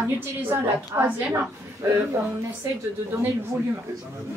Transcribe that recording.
En utilisant la troisième, on essaie de donner le volume.